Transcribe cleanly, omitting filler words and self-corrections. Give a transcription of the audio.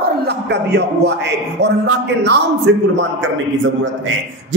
अल्लाह का दिया हुआ है और अल्लाह के नाम से कुर्बान करने की जरूरत है।